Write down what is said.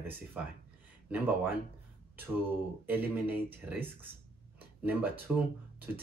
Diversify. Number one, to eliminate risks. Number two, to